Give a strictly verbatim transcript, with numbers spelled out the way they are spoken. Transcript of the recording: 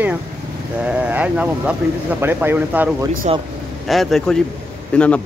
ते ए जनाब हमजा प्रिंटर बड़े पाए होने तारो गौरी साहब। ए देखो जी इन्होंने।